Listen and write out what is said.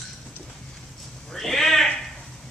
Where you at?